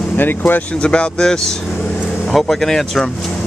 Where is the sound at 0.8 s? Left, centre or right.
Centre.